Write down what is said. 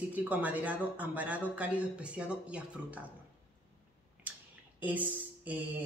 Cítrico, amaderado, ambarado, cálido, especiado y afrutado. Es